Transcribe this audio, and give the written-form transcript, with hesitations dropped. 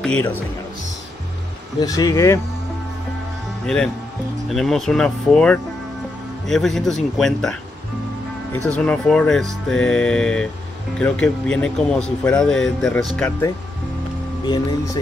Tiro, señores. ¿Qué sigue? Miren, tenemos una Ford F-150. Esta es una Ford, creo que viene como si fuera de rescate. Viene y se